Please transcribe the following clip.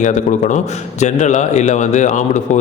கொடுக்கணும். ஜென்ரலாக இல்லை வந்து ஆர்ம்டு.